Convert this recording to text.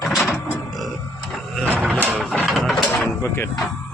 Bucket.